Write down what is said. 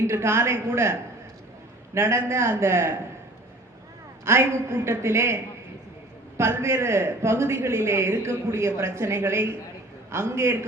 இன்று காலை கூட நடந்த அந்த ஆய்வுக் கூட்டத்திலே பல்வேறு பகுதிகளிலே இருக்கக்கூடிய பிரச்சனைகளை, அங்கே இருக்க.